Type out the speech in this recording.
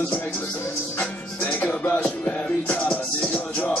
Reckless. Think about you every time I see your jaw.